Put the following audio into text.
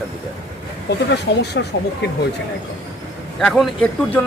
দিকে। কতটা সমস্যার সম্মুখীন হয়েছেন এখন? এখন একটুর জন্য।